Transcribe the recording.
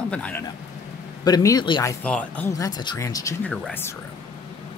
Something, I don't know. But immediately I thought, oh, that's a transgender restroom.